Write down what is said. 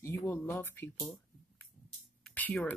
You will love people purely.